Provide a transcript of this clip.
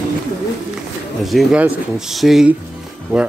As you guys can see, we're